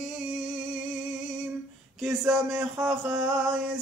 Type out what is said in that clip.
כי שמחך.